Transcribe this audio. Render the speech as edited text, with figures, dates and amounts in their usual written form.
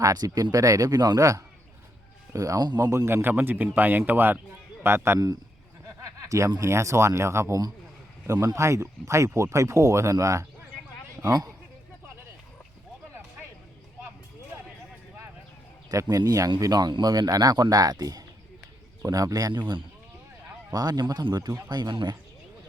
อาจสิเป็นไปได้เด้อพี่น้องเด้อ เออเอามาเบิ่งกันครับมันสิเป็นปลาหยังแต่ว่าปลาตัน เตรียมเหียซ้อนแล้วครับผม เออมันไพ่ไพ่โพดไพ่โพว่าซั่นว่า เอา จักแม่นอีหยังพี่น้องบ่แม่นอนาคอนดาติ พุ่นครับแล่นอยู่พุ่น ว้ายังบ่ทันเบิดอยู่ไฟมันแหม